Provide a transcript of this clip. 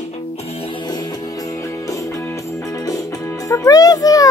Fabrizio!